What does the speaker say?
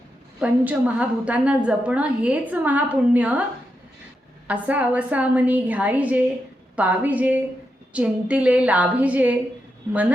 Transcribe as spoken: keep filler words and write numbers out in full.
पंचमहाभूतांना जपणं हेच महापुण्य. असा अवसा मनी घ्याईजे, पाविजे, चिंतिले लाभिजे, मन.